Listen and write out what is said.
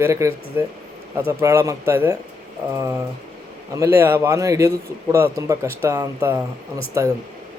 ಬೇರೆ ಕಡೆ ಇರ್ತದೆ, ಅಥವಾ ಪ್ರಾಬ್ಲಮ್ ಆಗ್ತಾಯಿದೆ. ಆಮೇಲೆ ಆ ವಾಹನ ಹಿಡಿಯೋದು ಕೂಡ ತುಂಬ ಕಷ್ಟ ಅಂತ ಅನ್ನಿಸ್ತಾಯಿದೆ.